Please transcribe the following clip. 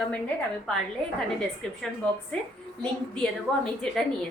Recommended. আমি পারলে এখানে ডেসক্রিপশন বক্সে লিঙ্ক দিয়ে দেবো আমি যেটা নিয়ে।